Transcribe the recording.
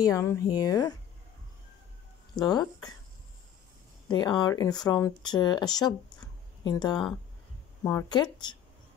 Here, look, they are in front a shop in the market.